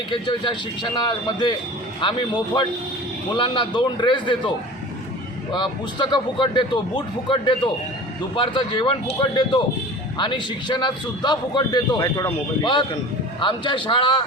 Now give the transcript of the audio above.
पालिकेच्या शिक्षणामध्ये आम्ही मोफत मुलांना दोन ड्रेस देतो, पुस्तकं फुकट देतो, बूट फुकट देतो, दुपारचं जेवण फुकट देतो आणि शिक्षणात सुद्धा फुकट देतो. मग आमच्या शाळा.